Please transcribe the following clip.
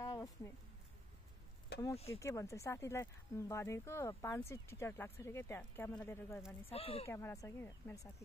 बस्ने। म के भन्छ, साथीलाई भनेको 500 टिकट लाग्छ अरे क्या त्यहाँ क्यामेरा लिएर गयो भने। साथीको क्यामेरा छ कि मेरो साथी।